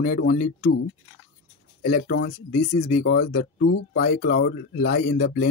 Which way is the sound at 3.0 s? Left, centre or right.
Left.